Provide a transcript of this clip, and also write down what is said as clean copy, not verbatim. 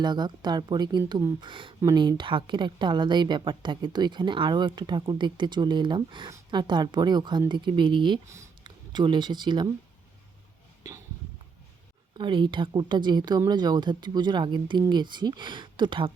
লাগাক, তারপরে কিন্তু মানে ঢাকের একটা আলাদাই ব্যাপার থাকে। তো এখানে আরও একটা ঠাকুর দেখতে চলে এলাম, আর তারপরে ওখান থেকে বেরিয়ে চলে এসেছিলাম। আর এই ঠাকুরটা যেহেতু আমরা জগদ্ধাত্রী পুজোর আগের দিন গেছি, তো।